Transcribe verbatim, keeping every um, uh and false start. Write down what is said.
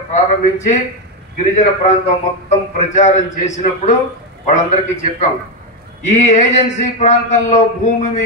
ప్రారంభించి గిరిజన ప్రాంతం మొత్తం ప్రచారం చేసినప్పుడు వాళ్ళందరికీ చెప్పాం, ఈ ఏజెన్సీ ప్రాంతంలో భూమి.